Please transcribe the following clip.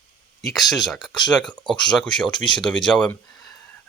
I krzyżak. O krzyżaku się oczywiście dowiedziałem.